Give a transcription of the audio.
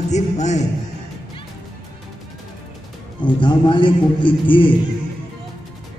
ทิพย์ไป เอาเท้าหมายเลข6อีกที